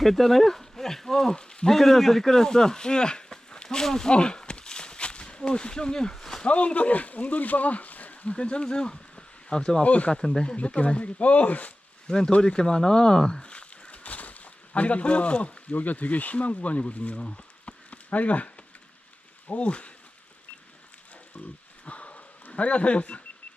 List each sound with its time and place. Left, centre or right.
0.0 s speech: centre
1.4 s speech: left
1.7 s speech: centre
3.8 s a sound: centre
6.4 s speech: left
9.8 s speech: left
10.1 s speech: centre; by 11.7 s left
12.0 s speech: left
13.5 s speech: left
17.2 s a sound: left
17.9 s speech: left
21.3 s a sound: left